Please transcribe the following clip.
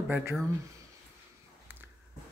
Bedroom.